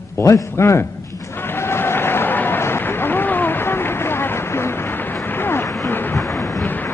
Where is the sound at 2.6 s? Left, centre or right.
Left.